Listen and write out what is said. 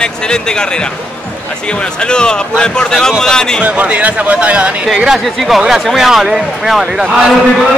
Excelente carrera. Así que bueno, saludos a Puro Deporte, vamos Dani. Puro Deporte, gracias por estar acá, Dani. Sí, gracias chicos, gracias, muy amable, gracias.